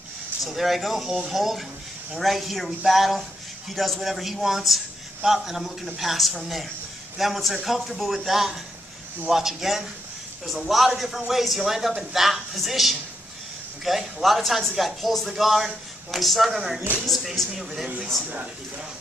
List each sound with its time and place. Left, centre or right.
0.4 s speech: centre
14.1 s speech: centre